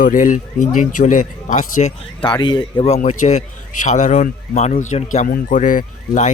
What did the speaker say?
Rail engine চলে আসছে তারই, এবং হচ্ছে সাধারণ মানুষজন কেমন করে লাইন।